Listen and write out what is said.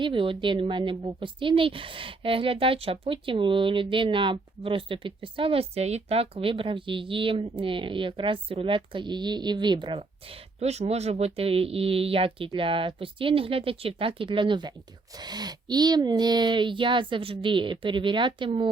Один у мене був постійний глядач, а потім людина просто підписалася і так вибрав її, якраз рулетка її і вибрала. Тож може бути і як і для постійних глядачів, так і для новеньких. І я завжди перевірятиму.